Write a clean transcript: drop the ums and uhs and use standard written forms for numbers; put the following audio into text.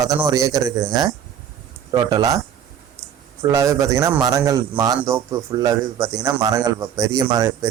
11 acre இருக்குதுங்க டோட்டலாக. ஃபுல்லாகவே பார்த்தீங்கன்னா மரங்கள், மாந்தோப்பு ஃபுல்லாகவே பார்த்தீங்கன்னா மரங்கள், பெரிய.